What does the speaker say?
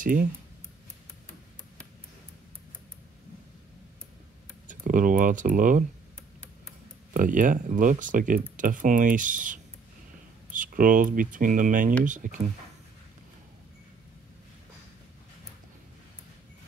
See? Took a little while to load, but yeah, it looks like it definitely scrolls between the menus. I can